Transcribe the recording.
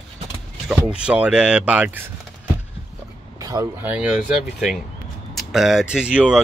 It's got all side airbags, coat hangers, everything. It is Euro